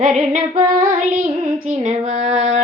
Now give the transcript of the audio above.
కరుణ పాలించినవాడు.